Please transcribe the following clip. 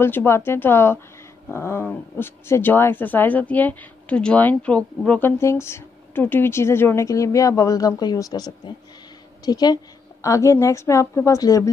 चुबाते हैं तो उससे जॉ एक्सरसाइज होती है। To join broken things, टूटी हुई चीज़ें जोड़ने के लिए भी आप बबल गम का यूज़ कर सकते हैं, ठीक है। आगे नेक्स्ट में आपके पास लेबलिंग।